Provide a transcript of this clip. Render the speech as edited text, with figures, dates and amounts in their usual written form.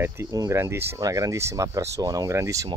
Una grandissima persona, un grandissimo